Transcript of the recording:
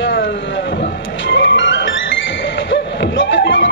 Nokké pinam.